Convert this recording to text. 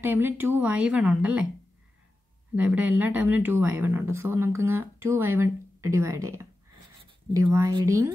ടേമിലും 2y1 ഉണ്ടല്ലേ? അതാ ഇവിടെ എല്ലാ ടേമിലും 2y1 ഉണ്ട്. സോ നമുക്കിങ്ങ് 2y1 divide ചെയ്യാം. ഡിവൈഡിങ്.